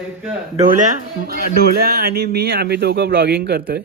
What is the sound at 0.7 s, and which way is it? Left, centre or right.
A man's voice, right.